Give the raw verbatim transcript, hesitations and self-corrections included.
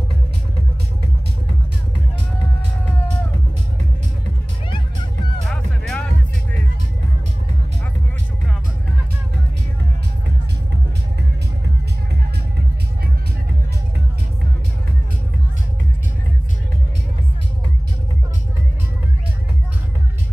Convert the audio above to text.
Já jsem já, ty jsi ty. A spolu čucháme.